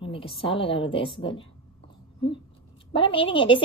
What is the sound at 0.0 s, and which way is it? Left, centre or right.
A woman's voice, centre.